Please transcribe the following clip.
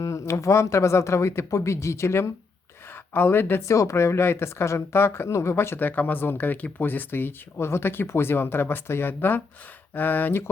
Вам треба завтра вийти победителем. Але для цього проявляєте, скажімо так, ну, ви бачите, як амазонка в якій позі стоїть. От в такій позі вам треба стояти, да? Ніколи.